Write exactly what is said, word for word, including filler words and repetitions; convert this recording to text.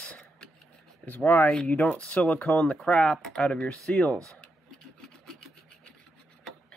Is why you don't silicone the crap out of your seals.